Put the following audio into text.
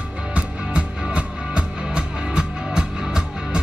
(no speech)